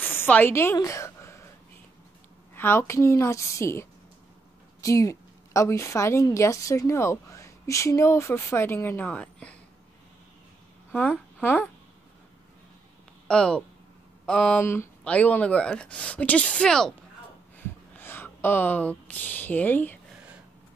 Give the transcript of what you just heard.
Fighting? How can you not see? Are we fighting? Yes or no? You should know if we're fighting or not. Huh? Huh? Oh. Are you on the ground? We just fell! Okay.